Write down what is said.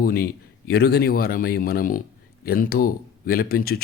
ఎరుగని వారమై మనము ఎంతో విలపించు.